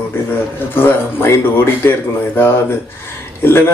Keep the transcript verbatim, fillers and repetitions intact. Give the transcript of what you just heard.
அப்படின்னு. அப்போதான் மைண்டு ஓடிக்கிட்டே இருக்கணும் ஏதாவது இல்லைன்னா.